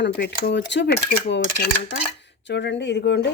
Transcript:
మనం పెట్టుకోవచ్చు, పెట్టుకోపోవచ్చు అనమాట. చూడండి, ఇదిగోండి.